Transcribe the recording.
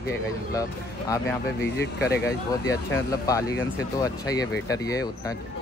Guys मतलब आप यहाँ पे विजिट करें गाइस, बहुत ही अच्छा है। मतलब पालीगंज से तो अच्छा ही है, बेटर ही है, उतना।